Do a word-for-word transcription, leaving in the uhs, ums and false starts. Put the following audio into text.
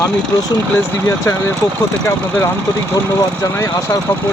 আমি Prasun place DVR চ্যানেলের পক্ষ থেকে আপনাদের আন্তরিক ধন্যবাদ জানাই। আসার খবর।